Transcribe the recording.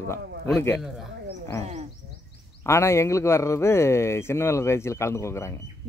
தான் உனக்கு. ஆனால் எங்களுக்கு வர்றது சின்ன வேலை ரேசியில் கலந்து கொடுக்குறாங்க.